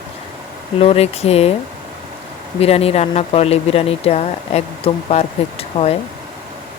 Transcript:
লো রেখে বিরিয়ানি রান্না করলে বিরিয়ানিটা একদম পারফেক্ট হয়।